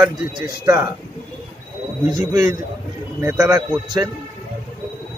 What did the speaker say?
যে চেষ্টা বিজেপির নেতারা করছেন।